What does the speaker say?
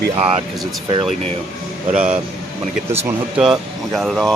Be odd because it's fairly new. But I'm gonna get this one hooked up. I got it all.